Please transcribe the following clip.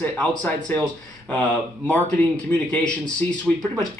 outside sales, marketing, communications, C-suite, pretty much